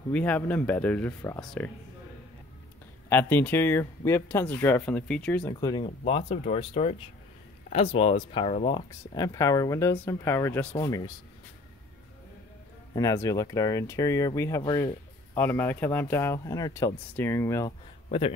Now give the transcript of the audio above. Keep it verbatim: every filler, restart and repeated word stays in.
We have an embedded defroster. At the interior, we have tons of driver-friendly features, including lots of door storage, as well as power locks and power windows and power adjustable mirrors. And as we look at our interior, we have our automatic headlamp dial and our tilt steering wheel with our